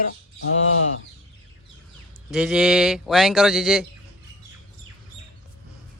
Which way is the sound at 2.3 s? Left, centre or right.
Centre.